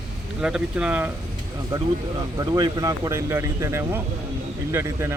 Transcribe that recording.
Letter ఇచ్చిన గడువు అయిపోయినా కూడా ఇల్లు అడిగితేనేమో.